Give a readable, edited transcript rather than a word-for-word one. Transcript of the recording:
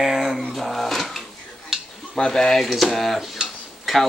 And my bag is a